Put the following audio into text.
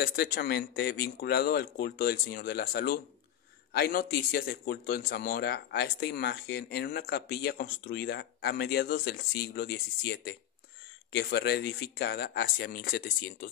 Estrechamente vinculado al culto del Señor de la Salud. Hay noticias de culto en Zamora a esta imagen en una capilla construida a mediados del siglo XVII, que fue reedificada hacia 1700.